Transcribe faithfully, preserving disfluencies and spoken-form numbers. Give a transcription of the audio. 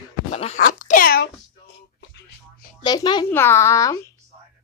I'm gonna hop down. There's my mom.